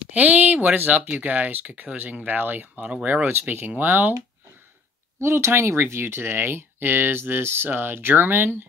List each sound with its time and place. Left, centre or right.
0.1 s speech: right
5.2 s speech: right